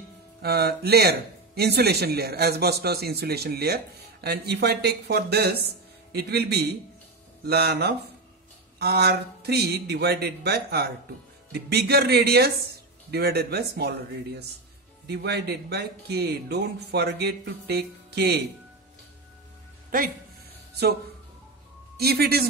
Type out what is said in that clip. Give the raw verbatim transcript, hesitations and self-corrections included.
uh, layer, insulation layer, asbestos insulation layer. And if I take for this, it will be ln of R three divided by R two. The bigger radius divided by smaller radius divided by K. Don't forget to take K, right? So if it is